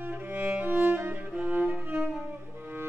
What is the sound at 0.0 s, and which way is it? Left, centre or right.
Music, right.